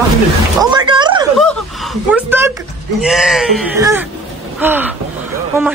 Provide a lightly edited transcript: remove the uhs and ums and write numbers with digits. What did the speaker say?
Oh my god! We're stuck! Yeah! Oh my.